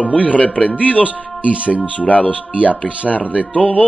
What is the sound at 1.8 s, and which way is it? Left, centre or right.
Speech, left.